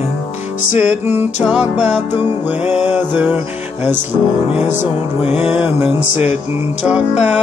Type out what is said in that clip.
Sit and talk about the weather as long as old women sit and talk about.